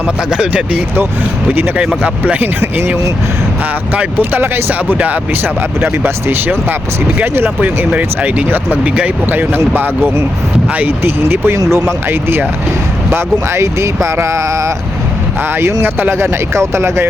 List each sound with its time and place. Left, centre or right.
0.3 s speech: centre
2.2 s speech: right
2.6 s speech: right
4.2 s speech: right
7.9 s speech: right
9.3 s speech: right
15.8 s speech: right
16.1 s speech: right